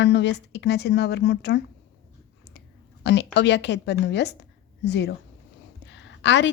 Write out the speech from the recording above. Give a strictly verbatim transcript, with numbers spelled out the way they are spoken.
ત્રણનું વ્યસ્ત એકના છેદમાં વર્ગમૂળ ત્રણ અને અવ્યાખ્યાયિત પદનું વ્યસ્ત ઝીરો. આ રીતે.